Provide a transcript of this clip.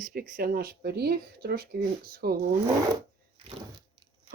Спікся наш пиріг, трошки він схолонув.